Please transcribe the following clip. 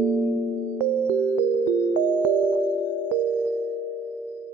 (no speech)